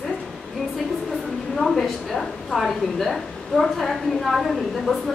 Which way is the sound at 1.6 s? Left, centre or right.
Centre.